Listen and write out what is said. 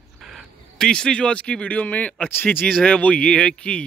तीसरी जो आज की वीडियो में अच्छी चीज़ है वो ये है कि